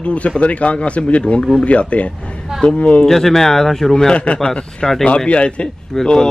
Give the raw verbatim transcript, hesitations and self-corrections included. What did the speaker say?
दूर से पता नहीं कहाँ कहाँ से मुझे ढूंढ ढूंढ के आते हैं। तुम जैसे मैं आया था शुरू में आपके पास स्टार्टिंग में, आप भी आए थे। तो।